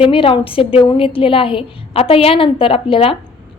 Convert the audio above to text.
Semi round shape देऊन घेतलेला आहे. आता यानंतर आपल्याला